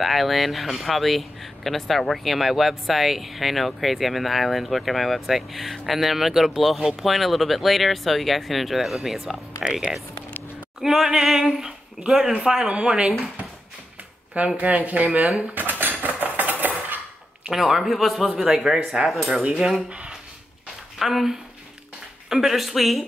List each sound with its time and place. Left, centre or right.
0.0 s speech: centre
10.8 s speech: centre
14.6 s speech: right
15.5 s dishes: right
17.5 s speech: centre
19.4 s cutlery: right
19.9 s a sound: right
21.0 s speech: centre